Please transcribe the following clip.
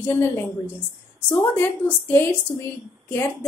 Regional languages, so that the states will get.